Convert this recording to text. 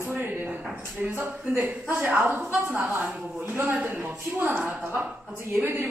소리를 내면서, 근데 사실 아도 똑같은 아가 아니고 뭐 일어날 때는 막 피곤한 아였다가 갑자기 예배 드리고.